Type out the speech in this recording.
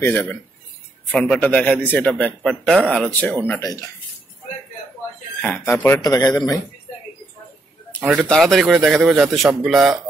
পেয়ে যাবেন। ফ্রন্ট পার্টটা দেখাই দিছি, এটা ব্যাক পার্টটা, আর হচ্ছে ওড়নাটা এটা। হ্যাঁ, তারপরেরটা দেখাই দেন ভাই। আমরা একটু তাড়াতাড়ি করে দেখা দেবো যাতে সবগুলা।